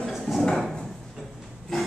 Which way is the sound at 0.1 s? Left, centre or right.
Centre.